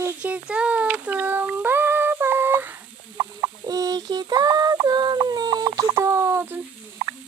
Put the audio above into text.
İyi ki doğdun baba. İyi ki doğdun, iyi ki doğdun.